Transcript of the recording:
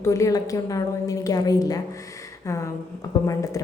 തൊലി ഇളക്കിക്കൊണ്ടാണോ എന്ന് എനിക്കറിയില്ല. അപ്പം മണ്ടത്തരം.